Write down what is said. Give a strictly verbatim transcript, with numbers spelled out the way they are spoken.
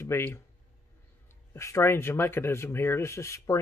To be a strange mechanism here. This is spring.